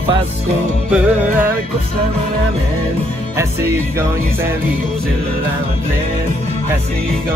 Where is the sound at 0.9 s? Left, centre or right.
Centre.